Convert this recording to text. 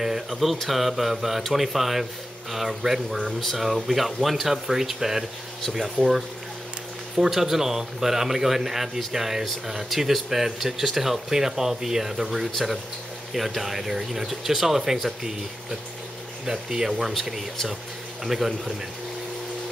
A little tub of 25 redworms. So we got one tub for each bed. So we got four tubs in all. But I'm gonna go ahead and add these guys to this bed just to help clean up all the roots that have, you know, died, or you know, just all the things that the worms can eat. So I'm gonna go ahead and put them in.